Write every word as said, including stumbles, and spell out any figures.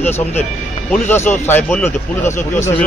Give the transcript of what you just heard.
जर समजेल, पोलीस असो, साहेब बोलले होते, पोलीस असो किंवा सिव्हिल.